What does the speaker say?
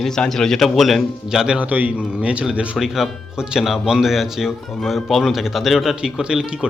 জিনিস জানছিল যেটা বলেন, যাদের হয়তো ওই মেয়ে ছেলেদের শরীর খারাপ হচ্ছে না, বন্ধ হয়ে যাচ্ছে, প্রবলেম থাকে, তাদের ওটা ঠিক করতে গেলে কী করতে?